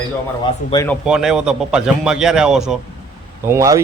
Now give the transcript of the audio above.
જો અમારા વાસુભાઈનો ફોન આવ્યો તો, પપ્પા જમવા ક્યારે આવો છો? તો હું આવી.